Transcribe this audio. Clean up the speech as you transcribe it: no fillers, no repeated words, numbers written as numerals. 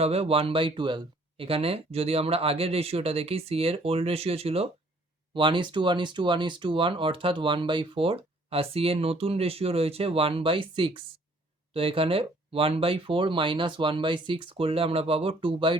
হবে 1/12। এখানে যদি আমরা আগের রেশিওটা দেখি, সি এর ওল্ড রেশিও ছিল 1:1:1:1, অর্থাৎ 1/4, আর সি এর নতুন রেশিও রয়েছে 1/6। তো এখানে 1/4 মাইনাস 1/6 করলে আমরা পাবো 2 বাই।